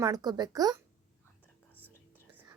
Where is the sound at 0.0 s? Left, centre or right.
Centre.